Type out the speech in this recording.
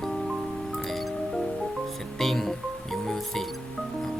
อะไร Setting Mute Music.